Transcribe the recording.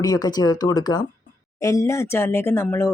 പൊടിയൊക്കെ ചേർത്ത് കൊടുക്കാം. എല്ലാ അച്ചാറിലേക്കും നമ്മൾ.